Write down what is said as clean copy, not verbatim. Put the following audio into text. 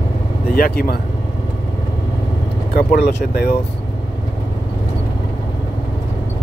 De Yakima. Acá por el 82.